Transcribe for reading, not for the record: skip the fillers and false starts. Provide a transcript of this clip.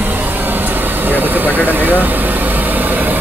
ये कुछ बटर डलेगा।